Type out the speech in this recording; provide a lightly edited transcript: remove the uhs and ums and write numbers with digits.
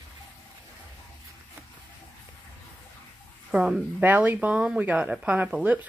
From Valley Balm, we got a pineapple lip